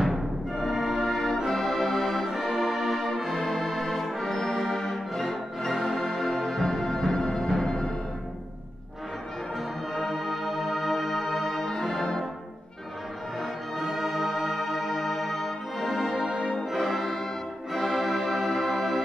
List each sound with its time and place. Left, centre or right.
0.0 s music: centre
2.3 s brass instrument: centre
3.4 s music: centre
5.9 s music: centre
9.9 s music: centre
13.7 s music: centre
16.7 s music: centre
17.7 s organ: centre